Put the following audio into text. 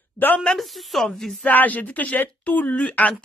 Donc, même sur son visage, j'ai dit que j'ai tout lu.